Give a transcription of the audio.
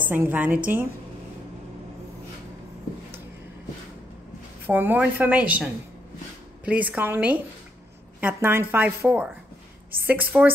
Sink vanity. For more information, please call me at 954-647.